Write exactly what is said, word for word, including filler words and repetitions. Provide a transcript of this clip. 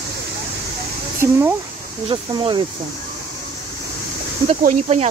Темно уже становится. Ну, такое непонятное.